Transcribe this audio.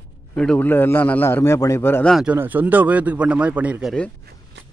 வீடு உள்ளே எல்லாம் நல்லா அருமையாக பண்ணியிருப்பார். அதான் சொன்ன சொந்த உபயோகத்துக்கு பண்ண மாதிரி பண்ணியிருக்காரு.